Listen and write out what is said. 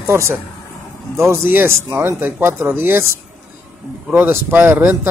14 210 94 10. Brother Spa Rental.